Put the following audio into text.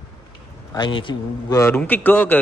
Anh thì vừa đúng kích cỡ.